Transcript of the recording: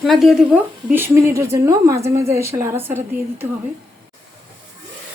না দিয়ে দিব 20 মিনিটের জন্য, মাঝে মাঝে এসে লাড়াচাড়া দিয়ে দিতে হবে।